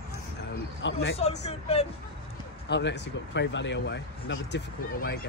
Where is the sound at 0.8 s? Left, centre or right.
Left.